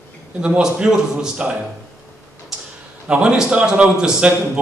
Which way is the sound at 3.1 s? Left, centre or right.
Centre.